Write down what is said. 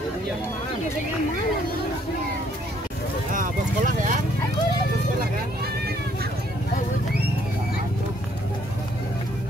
Ah, buat sekolah ya. Buat sekolah kan?